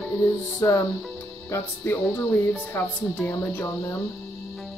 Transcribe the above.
It is got the older leaves have some damage on them.